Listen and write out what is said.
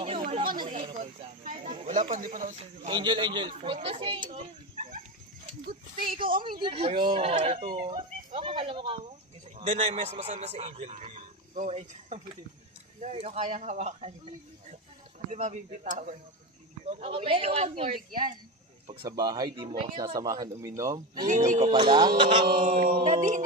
Wala pa, hindi pa na Angel, Angel. Huwag na si Angel. Good, ikaw ang hindi good. Ayo, ito. Ako kala mo ka mo. Then I mess masan na si Angel Real. Go, Angel. Hindi ko kayang hawakan. Kasi mabibitawan. Ako ba yung 1/4? Bigyan. Pag sa bahay, di mo ako sinasamahan uminom. Uminom ka pala. Daddy, hindi.